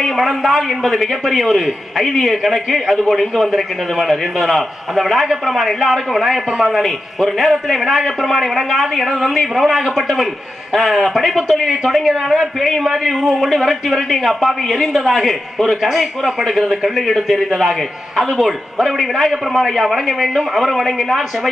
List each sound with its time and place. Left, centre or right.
0.0 s a man's voice: centre